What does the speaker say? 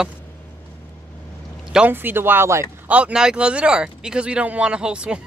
Don't feed the wildlife. Oh, now we close the door because we don't want a whole swarm.